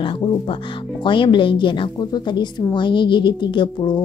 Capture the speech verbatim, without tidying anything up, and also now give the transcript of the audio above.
Aku lupa. Pokoknya belanjaan aku tuh tadi semuanya jadi tiga puluh.